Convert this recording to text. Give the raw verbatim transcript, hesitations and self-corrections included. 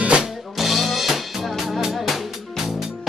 Let 'em up inside.